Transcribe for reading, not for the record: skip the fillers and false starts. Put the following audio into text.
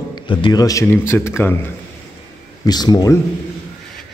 לדירה שנמצאת כאן משמאל.